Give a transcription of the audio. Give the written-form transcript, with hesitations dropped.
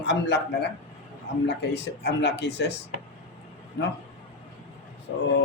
AMLC na lang, AMLC cases, no? So,